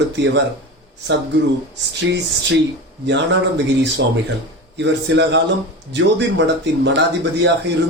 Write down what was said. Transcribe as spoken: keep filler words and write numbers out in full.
சத்குரு ஸ்ரீ ஸ்ரீ ஞானானந்தகிரி சுவாமிகள். இவர் சில காலம் ஜோதிர் மடத்தின் மடாதிபதியாக இருந்து.